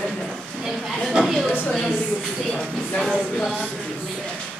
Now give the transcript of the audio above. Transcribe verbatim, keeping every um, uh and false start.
And Pastor Hill, please sit beside the leader.